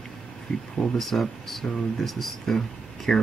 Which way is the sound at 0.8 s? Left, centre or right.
Centre.